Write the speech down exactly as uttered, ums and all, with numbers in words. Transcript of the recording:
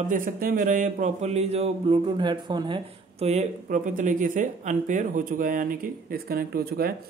आप देख सकते हैं मेरा ये प्रॉपरली जो ब्लूटूथ हेडफोन है तो ये प्रॉपर तरीके से अनपेयर हो चुका है, यानी कि डिस्कनेक्ट हो चुका है।